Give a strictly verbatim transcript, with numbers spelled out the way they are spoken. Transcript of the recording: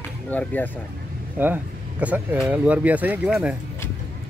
Luar biasa. Ah, kesa- eh, luar biasanya gimana?